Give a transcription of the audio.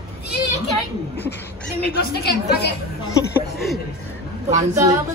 Okay. Give me bust ticket. Okay.